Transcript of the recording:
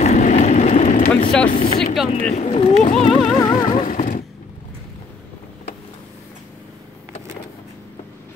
I'm so sick on this.